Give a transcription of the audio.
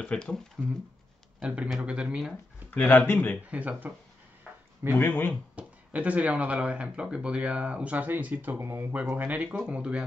Perfecto. El primero que termina. Le da el timbre. Exacto. Muy bien, muy bien. Este sería uno de los ejemplos que podría usarse, insisto, como un juego genérico, como tú bien